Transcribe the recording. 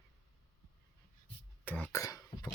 Так.